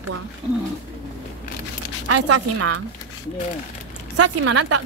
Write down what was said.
爱沙琪玛，沙琪玛，咱。